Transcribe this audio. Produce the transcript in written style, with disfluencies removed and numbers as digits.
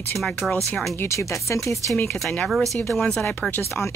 To my girls here on YouTube that sent these to me, because I never received the ones that I purchased on